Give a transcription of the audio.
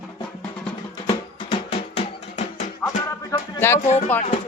দেখো পাঁঠা।